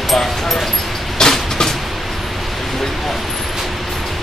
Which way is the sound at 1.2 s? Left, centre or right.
Left.